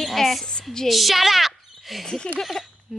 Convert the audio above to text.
S G. Shut up!